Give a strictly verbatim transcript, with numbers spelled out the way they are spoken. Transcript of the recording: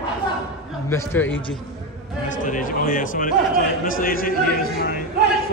Mister A J. Mister A J. Oh yeah, somebody, Mister A J, he is my.